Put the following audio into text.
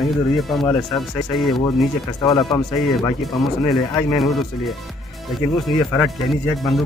इधर ये पंप वाले सब सही है, वो नीचे खस्ता वाला पंप सही है, बाकी पंपों से नहीं ले। आज मैंने उधर से लिया, लेकिन उसने ये फर्क किया, नीचे एक बंदूक।